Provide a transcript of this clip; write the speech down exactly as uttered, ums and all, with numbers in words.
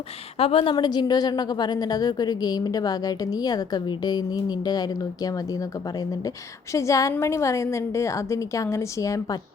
അപ്പോൾ നമ്മുടെ ജിൻഡോ ചേട്ടനൊക്കെ പറയുന്നുണ്ട് അതൊക്കെ ഒരു ഗെയിമിന്റെ ഭാഗമായിട്ട് നീ അതൊക്കെ വിട്, നീ നിന്റെ കാര്യം നോക്കിയാൽ മതി എന്നൊക്കെ പറയുന്നുണ്ട്. പക്ഷേ ജാൻമണി പറയുന്നുണ്ട് അതെനിക്ക് അങ്ങനെ ചെയ്യാൻ പറ്റില്ല.